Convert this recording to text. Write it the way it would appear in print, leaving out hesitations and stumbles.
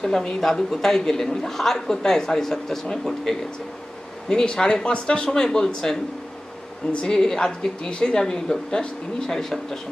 করলাম এই দাদু কোথায় গেলেন? বলছে আর কোথায়, 7:30টার সময় পটকে গেছে। তিনি 5:30টার সময় বলছেন যে আজকে টেসে যাবে ওই লোকটা, তিনি 7:30টার সময়।